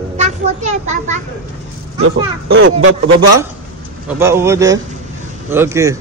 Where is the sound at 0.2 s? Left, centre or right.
Right.